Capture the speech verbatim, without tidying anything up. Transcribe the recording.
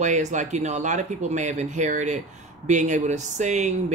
Way is like, you know, a lot of people may have inherited being able to sing,